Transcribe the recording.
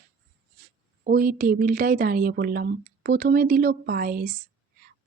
ওই টেবিলটায় দাঁড়িয়ে পড়লাম। প্রথমে দিল পায়েস।